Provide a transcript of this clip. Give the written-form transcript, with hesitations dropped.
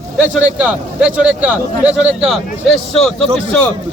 150 টাকা, 150 টাকা, 150 টাকা, 150, 2400।